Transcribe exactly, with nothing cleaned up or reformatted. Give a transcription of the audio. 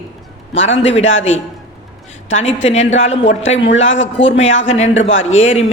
மறந்து விடாதே. தனித்து நின்றாலும் ஒற்றை முள்ளாக கூர்மையாக நின்று பார். ஏறி.